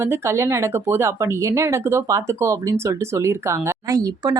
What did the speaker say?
வந்து கல்யாணம் நடக்க போகுது, அப்ப நீ என்ன நடக்குதோ பாத்துக்கோ அப்படின்னு சொல்லிட்டு சொல்லியிருக்காங்க. ஆனா இப்போ.